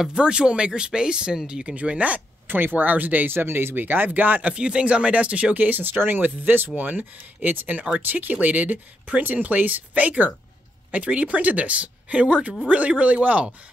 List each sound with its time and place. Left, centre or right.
0.0 s speech: centre
2.4 s speech: right
3.3 s speech: right